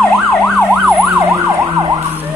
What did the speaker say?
(no speech)